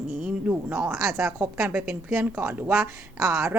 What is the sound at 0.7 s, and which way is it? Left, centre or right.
A woman's voice, right.